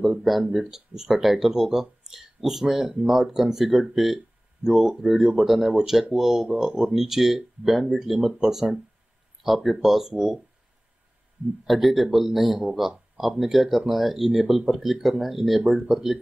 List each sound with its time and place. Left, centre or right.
0.2 s speech: centre
11.6 s speech: centre